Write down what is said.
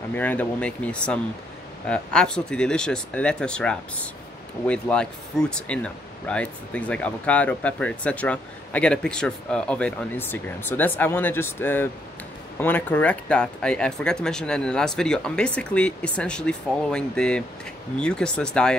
Miranda will make me some absolutely delicious lettuce wraps with like fruits in them, right? So things like avocado, pepper, etc. I get a picture of it on Instagram. So that's, I want to just, I want to correct that. I forgot to mention that in the last video. I'm basically essentially following the mucusless diet.